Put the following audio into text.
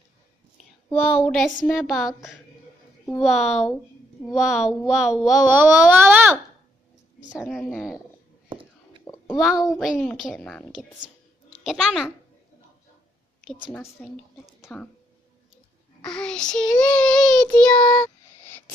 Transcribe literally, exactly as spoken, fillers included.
Wow, resme bak. Wow. Wow, wow, wow, wow, wow, wow, wow. Sana ne? Wow benim kelimem, git. Gitme mi? Gitmezsen gitme. Tamam. Ayşe video.